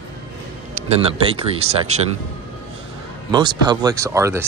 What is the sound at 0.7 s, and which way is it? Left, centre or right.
Speech, centre.